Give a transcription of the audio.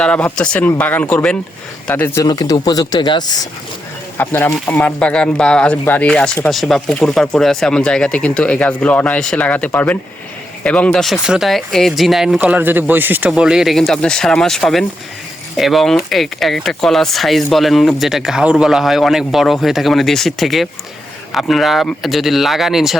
যারা ভাবতেছেন বাগান করবেন তাদের জন্য কিন্তু উপযুক্ত গাছ। আপনারা মাঠ বাগান বা বাড়ির আশেপাশে বা পুকুর পাড় পড়ে আছে এমন জায়গাতে কিন্তু এই গাছগুলো অনায়াসে লাগাতে পারবেন। এবং দর্শক শ্রোতা, এই G9 কলার যদি বৈশিষ্ট্য বলি, এটা কিন্তু আপনি সারা মাস পাবেন। এবং এক একটা কলার সাইজ বলেন, যেটা ঘাউর বলা হয়, অনেক বড় হয়ে থাকে, মানে দেশির থেকে। আপনারা যদি লাগান ইনশাল্লাহ।